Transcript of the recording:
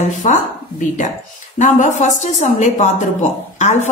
Alpha beta. நாம first சம்லே பார்த்துருப்போம். Alpha.